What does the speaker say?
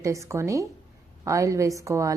పెట్టేసుకొని ఆయిల్ వేసుకోవాలి.